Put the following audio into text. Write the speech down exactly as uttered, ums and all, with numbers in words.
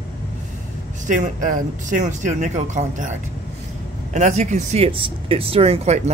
Stainless, uh, stainless steel nickel contact. And as you can see, it's, it's stirring quite nicely.